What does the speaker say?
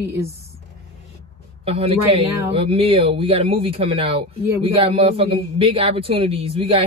Is 100K, right now. A meal. We got a movie coming out. Yeah, we got motherfucking big opportunities. We got